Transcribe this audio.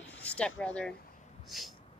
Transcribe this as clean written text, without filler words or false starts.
Stepbrother.